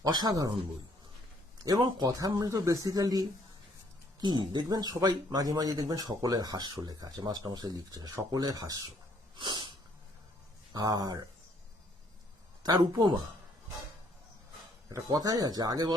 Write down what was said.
অসাধারণ বই। এবং কথামৃত বেসিক্যালি কি দেখবেন, সবাই মাঝে মাঝে দেখবেন সকলের হাস্য লেখা আছে, মাস্টারমশাই লিখছেন সকলের হাস্য। আর তার উপমা, একটা কথাই আছে, আগে।